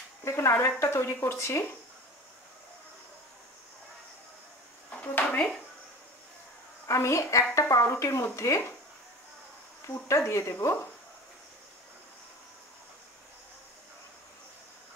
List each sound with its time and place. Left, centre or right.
0.2 s speech: left
5.0 s dishes: left
6.9 s speech: left
10.0 s speech: left